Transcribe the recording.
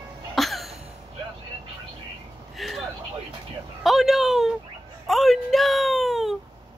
That's interesting. Let's play together. Oh no! Oh no!